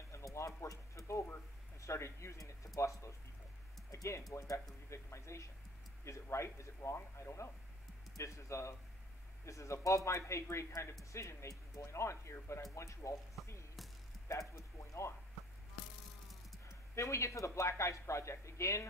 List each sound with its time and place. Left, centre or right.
0.1 s a sound: left
1.8 s speech: left
14.5 s speech: left
16.6 s speech: left